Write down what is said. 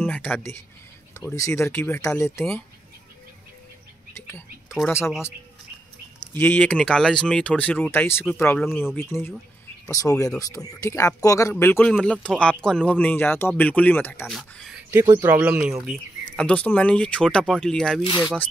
हटा दी, थोड़ी सी इधर की भी हटा लेते हैं, ठीक है। थोड़ा सा बस यही एक निकाला जिसमें ये थोड़ी सी रूट आई, इससे कोई प्रॉब्लम नहीं होगी इतनी, जो बस हो गया दोस्तों, ठीक है। आपको अगर बिल्कुल मतलब आपको अनुभव नहीं जा रहा तो आप बिल्कुल ही मत हटाना, ठीक है, कोई प्रॉब्लम नहीं होगी। अब दोस्तों मैंने ये छोटा पॉट लिया है, अभी मेरे पास।